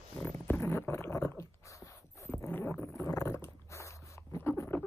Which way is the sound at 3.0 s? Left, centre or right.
Left.